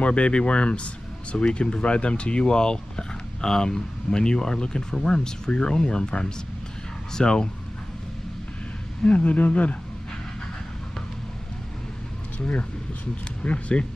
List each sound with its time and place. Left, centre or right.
0.0 s speech: left
9.0 s speech: left
13.4 s speech: left